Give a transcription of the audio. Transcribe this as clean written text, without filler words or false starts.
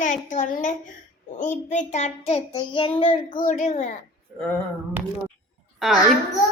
வந்து இப்படி தட்டு என்னோட கூடுவேன். ஆ.